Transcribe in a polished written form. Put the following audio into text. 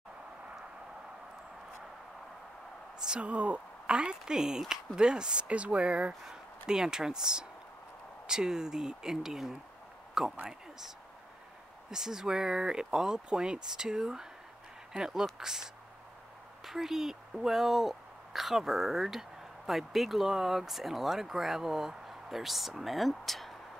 So I think this is where the entrance to the Indian coal mine is. This is where it all points to, and it looks pretty well covered by big logs and a lot of gravel. There's cement.